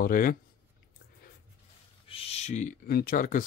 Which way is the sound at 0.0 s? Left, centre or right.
Left.